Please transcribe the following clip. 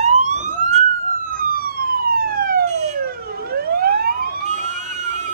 (no speech)